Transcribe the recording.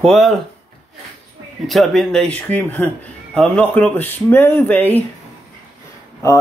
Well, you tell me the ice cream. I'm knocking up a smoothie.